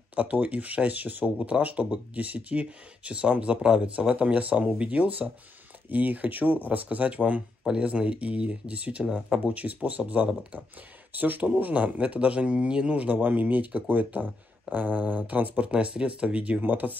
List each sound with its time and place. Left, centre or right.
0.1 s speech: right
11.1 s speech: right
11.5 s speech: right
15.6 s speech: right
16.6 s speech: right